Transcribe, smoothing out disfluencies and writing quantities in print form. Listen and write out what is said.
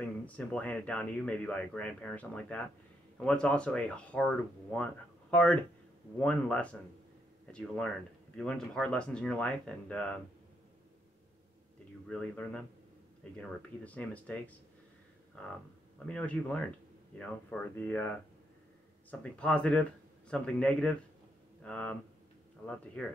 Simple handed down to you, maybe by a grandparent or something like that. And what's also a hard won lesson that you've learned? Have you learned some hard lessons in your life, and did you really learn them? Are you going to repeat the same mistakes? Let me know what you've learned, for the something positive, something negative. I love to hear it.